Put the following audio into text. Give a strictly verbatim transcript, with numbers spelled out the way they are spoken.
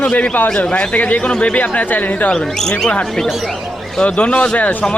Baby পাওয়া যাবে ভাইয়ের থেকে, যে কোনো বেবি আপনারা চাইলে নিতে পারবেন মিরপুর হাট থেকে। তো ধন্যবাদ ভাইয়া সময়।